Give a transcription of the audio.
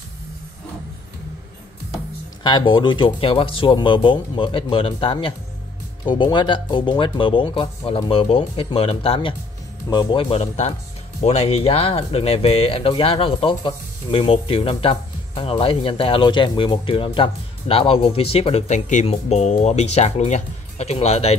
Hai bộ đuôi chuột cho các bác Shure M4 SM58 nha. U4S đó, U4S M4 các bác, gọi là M4 SM58 nha. M4 SM58. Bộ này thì giá đường này về em đấu giá rất là tốt, có 11 triệu 500. Bác nào lấy thì nhanh tay alo cho em, 11 triệu 500, đã bao gồm phí ship và được tặng kèm một bộ pin sạc luôn nha. Nói chung là đầy.